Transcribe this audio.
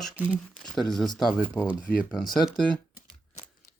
Cztery zestawy po dwie pensety.